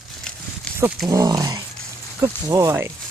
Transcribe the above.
Good boy. Good boy.